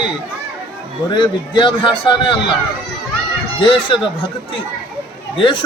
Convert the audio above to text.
ಬರೇ ವಿದ್ಯಾಭ್ಯಾಸನೇ ಅಲ್ಲ, ದೇಶದ ಭಕ್ತಿ, ದೇಶ.